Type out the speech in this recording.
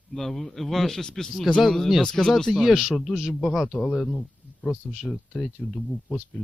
Да, ваши спецслужбы Сказати, ні, нас уже достали. сказати є, що дуже багато, але ну просто вже третю добу поспіль.